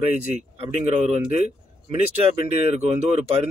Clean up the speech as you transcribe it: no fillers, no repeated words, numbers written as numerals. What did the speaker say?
குரைஜி அப்படிங்கிறவர் வந்து minister of இன்டீரியருக்கு வந்து ஒரு.